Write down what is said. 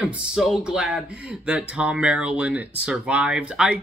I'm so glad that Thom Merrilin survived. I